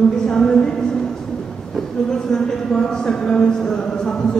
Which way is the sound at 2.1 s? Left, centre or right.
Centre.